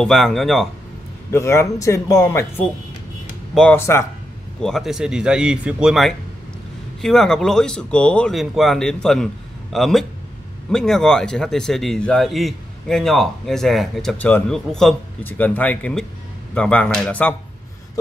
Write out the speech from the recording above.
Vàng nhỏ nhỏ được gắn trên bo mạch phụ, bo sạc của HTC Desire E phía cuối máy. Khi bạn gặp lỗi sự cố liên quan đến phần mic nghe gọi trên HTC Desire E, nghe nhỏ, nghe rè, nghe chập chờn lúc lúc không thì chỉ cần thay cái mic vàng vàng này là xong.